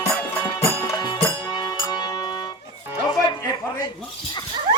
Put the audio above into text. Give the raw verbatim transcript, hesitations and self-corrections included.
ఏ పర్లేదు.